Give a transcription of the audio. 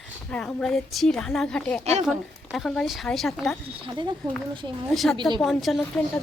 আর আমরা যাচ্ছি রানাঘাটে। এখন এখন বাজে 7:30। 7:55 ট্রেনটা।